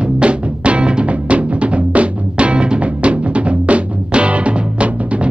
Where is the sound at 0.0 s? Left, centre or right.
Right.